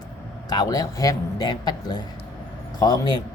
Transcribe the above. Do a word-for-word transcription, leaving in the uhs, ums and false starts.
เก่าแล้วแห้งแดงปัดเลย ทองเนี่ย